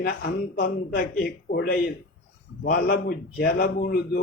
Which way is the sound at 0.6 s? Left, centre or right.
Left.